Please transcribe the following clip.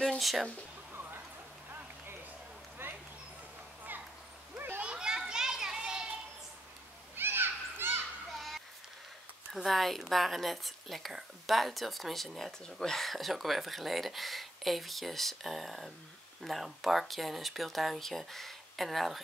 Lunchen. Wij waren net lekker buiten, of tenminste net, dat is ook alweer even geleden. Eventjes naar een parkje en een speeltuintje. En daarna nog